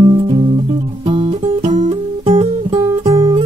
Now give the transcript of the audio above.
(no speech)